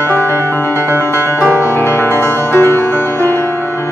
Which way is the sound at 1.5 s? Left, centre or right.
Right.